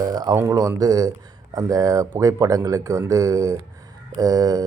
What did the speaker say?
அவங்களும் வந்து அந்த புகைப்படங்களுக்கு வந்து.